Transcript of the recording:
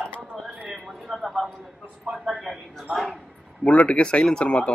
புல்லட்டுக்கு silencer மாற்ற.